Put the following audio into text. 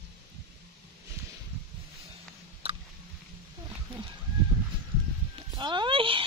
Ay.